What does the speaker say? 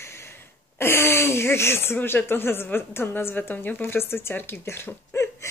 Jak słyszę tą nazwę, to mnie po prostu ciarki biorą.